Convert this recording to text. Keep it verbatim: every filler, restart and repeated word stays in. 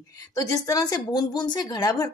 तो जिस तरह से बूंद बूंद से घड़ा भरता।